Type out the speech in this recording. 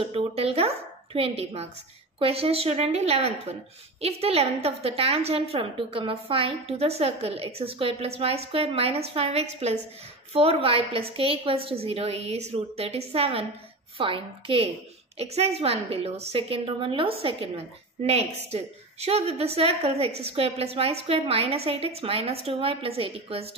టోటల్గా 20 marks. Questions చూడండి. 11th one. If the length of the tangent from 2, 5 to the circle x square plus y square minus 5x plus 4y plus k equals to 0 is root 37, find k. Exercise 1 below, second Roman లో second one. Next, show that the circles x square plus y square minus 8x minus 2y plus 8 equals to